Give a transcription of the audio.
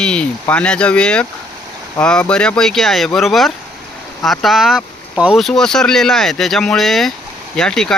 पाण्याचा वेग बऱ्यापैकी आहे, बरोबर. आता पाऊस वसरलेला आहे, त्याच्यामुळे या ठिकाणी.